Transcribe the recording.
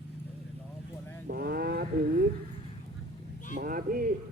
มาถึง มาที่